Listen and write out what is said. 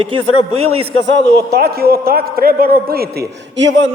Які зробили і сказали, отак і отак треба робити. І вони